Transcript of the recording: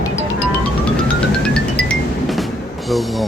ลูกงง